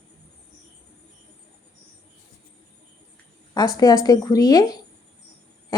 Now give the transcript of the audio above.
আস্তে আস্তে ঘুরিয়ে।